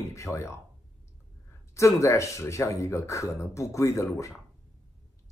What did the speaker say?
里飘摇，正在驶向一个可能不归的路上。